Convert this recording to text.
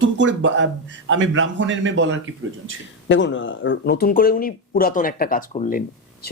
নতুন করে আমি ব্রাহ্মণের মেয়ে বলার কি প্রয়োজন ছিল? দেখুন, নতুন করে উনি পুরাতন একটা কাজ করলেন।